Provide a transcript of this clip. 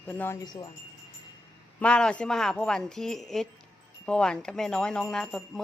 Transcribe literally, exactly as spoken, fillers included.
เพิ่นนอนอยู่สวน มาเราสิมาหาพ่อวันที่เอสพ่อวันกับแม่น้อยน้องนะ.